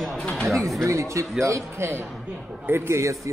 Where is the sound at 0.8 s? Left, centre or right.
Right.